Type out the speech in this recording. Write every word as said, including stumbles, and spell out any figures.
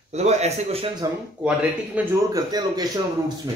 तो देखो ऐसे क्वेश्चंस हम क्वाड्रेटिक में जरूर करते हैं location of roots में।